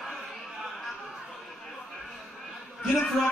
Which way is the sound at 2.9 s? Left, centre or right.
Centre.